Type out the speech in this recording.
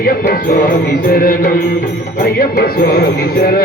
అయ్యప్ప స్వామి శరణం, అయ్యప్ప స్వామి శరణం.